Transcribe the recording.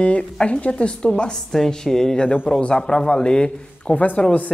E a gente já testou bastante ele, já deu pra usar pra valer. Confesso pra vocês